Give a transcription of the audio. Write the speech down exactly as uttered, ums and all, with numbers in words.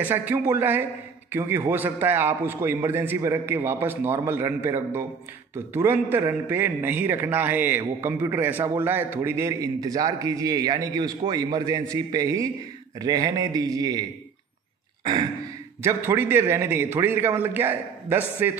ऐसा क्यों बोल रहा है? क्योंकि हो सकता है आप उसको इमरजेंसी पे रख के वापस नॉर्मल रन पे रख दो, तो तुरंत रन पे नहीं रखना है। वो कंप्यूटर ऐसा बोल रहा है थोड़ी देर इंतज़ार कीजिए, यानी कि उसको इमरजेंसी पे ही रहने दीजिए। जब थोड़ी देर रहने देंगे, थोड़ी देर का मतलब क्या है, दस से।